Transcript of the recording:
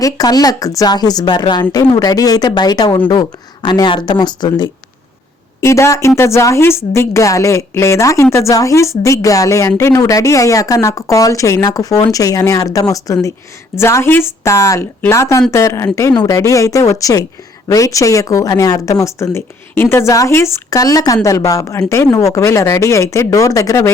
కల్లక్ జాహిజ్ బర్రా అంటే నువ్వు రెడీ అయితే బయట ఉండు అనే అర్థం వస్తుంది. ఇదా ఇంత జాహిజ్ దిగ్గాలే లేదా ఇంత జాహిజ్ దిగ్గాలే అంటే నువ్వు రెడీ అయ్యాక నాకు కాల్ చేయి, నాకు ఫోన్ చేయి అనే అర్థం వస్తుంది. జాహిజ్ తాల్ లా తంతర్ అంటే నువ్వు రెడీ అయితే వచ్చేయి, వెయిట్ చెయ్యకు అనే అర్థం వస్తుంది. ఇంత జాహిజ్ కళ్ళ కందల్ బాబ్ అంటే నువ్వు ఒకవేళ రెడీ అయితే డోర్ దగ్గర.